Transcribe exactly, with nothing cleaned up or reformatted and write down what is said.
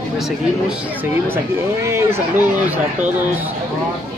Pues seguimos, seguimos aquí. ¡Ey! Saludos a todos.